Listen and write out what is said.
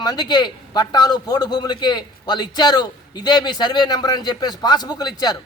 మందికి పట్టాలు పోడు భూములకి వాళ్ళు ఇచ్చారు. ఇదే మీ సర్వే నెంబర్ అని చెప్పేసి పాస్బుక్లు ఇచ్చారు.